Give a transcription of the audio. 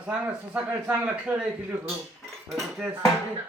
चांगलं सकाळी चांगला खेळ आहे की लेकरू, तर ते सर्दी.